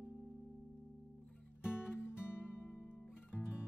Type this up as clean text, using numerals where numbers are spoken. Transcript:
(no speech)